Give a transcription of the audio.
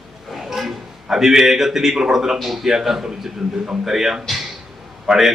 അതിവേഗത്തിൽ ഈ പ്രവർത്തനം പൂർത്തിയാക്കാൻ ശ്രമിച്ചിട്ടുണ്ട്. നമുക്കറിയാം, പഴയ.